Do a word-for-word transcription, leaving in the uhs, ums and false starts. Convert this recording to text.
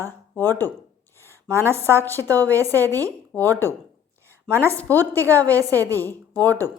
Vote. మనస్సాక్షితో వేసేది vote. మనస్ఫూర్తిగా వేసేది ఓటు.